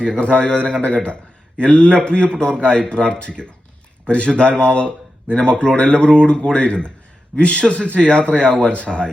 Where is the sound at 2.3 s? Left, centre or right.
Centre.